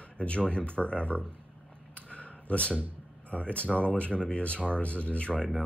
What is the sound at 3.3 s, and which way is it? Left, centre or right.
Speech, left.